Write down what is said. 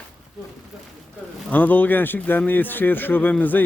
Anadolu Gençlik Derneği Eskişehir Şubemizde.